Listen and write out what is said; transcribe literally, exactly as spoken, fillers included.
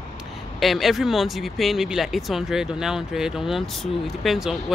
Um, every month you'll be paying maybe like eight hundred or nine hundred or one two. It depends on what.